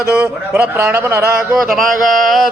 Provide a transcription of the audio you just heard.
పురప్రాణ పునరాగో తమాగా.